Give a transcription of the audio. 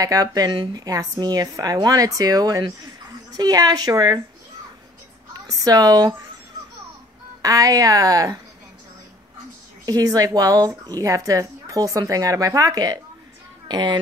Up and asked me if I wanted to, and I said, yeah, sure. So he's like, well, you have to pull something out of my pocket. And